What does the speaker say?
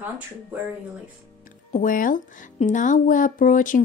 Country where you live. Well, now we're approaching